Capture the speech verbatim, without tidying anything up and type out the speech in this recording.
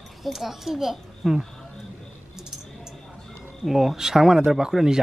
ꯁꯤꯒ ꯁꯤꯁꯦ꯫ ꯎꯝ ꯑꯣ, ꯁꯥꯡ ꯃꯥꯟꯅꯗ꯭ꯔꯕ ꯈꯨꯠ ꯑꯅꯤꯁꯦ?